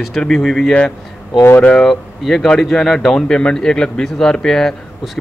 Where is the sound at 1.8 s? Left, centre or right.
Centre.